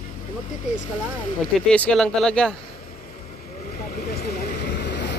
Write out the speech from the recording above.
Magtitiis ka lang. Magtitiis ka lang talaga. Bigas naman.